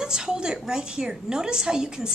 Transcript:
Let's hold it right here. Notice how you can